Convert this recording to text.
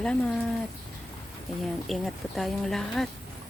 Salamat. Ayan, ingat po tayong lahat.